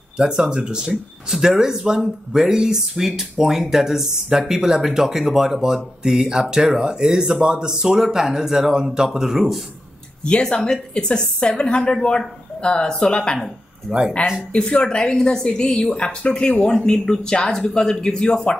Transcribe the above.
That sounds interesting. So there is one very sweet point that people have been talking about the Aptera is about the solar panels that are on top of the roof. Yes, Amit, it's a 700 watt solar panel. Right. And if you are driving in the city, you absolutely won't need to charge because it gives you a